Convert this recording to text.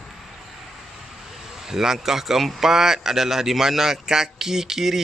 Langkah keempat adalah di mana kaki kiri.